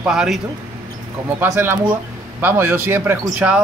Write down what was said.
Pajarito, como pasa en la muda. Vamos, yo siempre he escuchado.